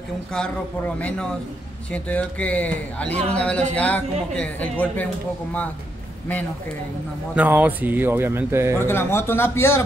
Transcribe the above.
Que un carro, por lo menos, siento yo que al ir a una velocidad, como que el golpe es un poco más, menos que una moto. No, sí, obviamente. Porque la moto, una piedra.